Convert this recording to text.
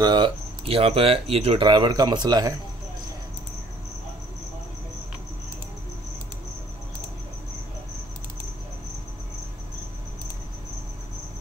यहाँ पर ये जो ड्राइवर का मसला है।